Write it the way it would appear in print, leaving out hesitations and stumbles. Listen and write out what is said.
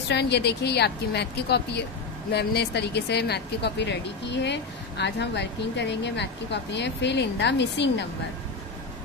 Student, ये देखिए, ये आपकी मैथ की कॉपी है। मैम ने इस तरीके से मैथ की कॉपी रेडी की है। आज हम वर्किंग करेंगे मैथ की कॉपी में fill in the missing number.